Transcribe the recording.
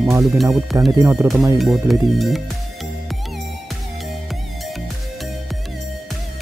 මාළු ගෙනාවු තැන තියෙන වතුර තමයි බෝතලේ තියෙන්නේ.